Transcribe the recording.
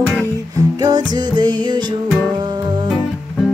We go to the usual.